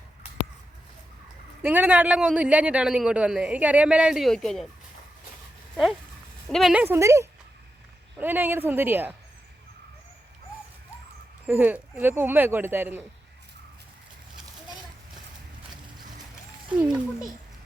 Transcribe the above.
നിങ്ങളുടെ നാട്ടിലങ്ങ് ഒന്നും ഇല്ലാഞ്ഞിട്ടാണോ നീ ഇങ്ങോട്ട് വന്നത്? എനിക്കറിയാൻ മേലായിട്ട് ചോദിക്കുമോ ഞാൻ. എന്റെ പെണ്ണെ സുന്ദരി, അവള് പിന്നെ ഭയങ്കര സുന്ദരിയാ. ഇതൊക്കെ ഉമ്മയൊക്കെ കൊടുത്തായിരുന്നു.